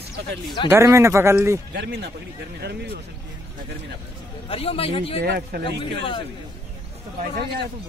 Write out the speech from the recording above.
पकड़ ली। गर्मी ने पकड़ ली। गर्मी ना पकड़ी, गर्मी भी हो सकती है ना, गर्मी ना पकड़ी। हरिओम भाई हटिए। तो भाई साहब।